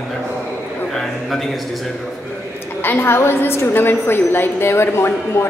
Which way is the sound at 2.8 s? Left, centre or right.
Left.